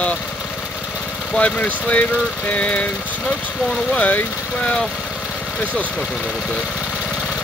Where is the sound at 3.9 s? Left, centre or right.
Left.